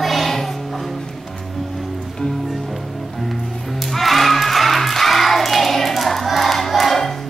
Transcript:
Alligator,